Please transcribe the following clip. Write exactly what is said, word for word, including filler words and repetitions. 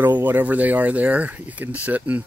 Whatever they are there, you can sit and